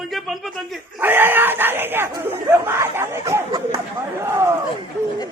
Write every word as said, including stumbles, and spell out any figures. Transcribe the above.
தங்கி, பண்பு தங்கி. ஐயோ, தங்கச்சி. அம்மா, தங்கச்சி. ஐயோ.